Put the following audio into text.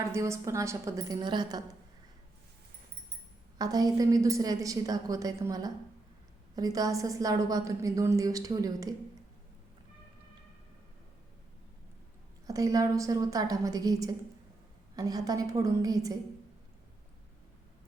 8 दिवस पण अशा पद्धतीनं राहतात. आता इथं मी दुसऱ्या दिवशी दाखवत आहे तुम्हाला. तर इथं असंच लाडू बांधून मी 2 दिवस ठेवले होते. आता हे लाडू सर्व ताटामध्ये घ्यायचे आणि हाताने फोडून घ्यायचे.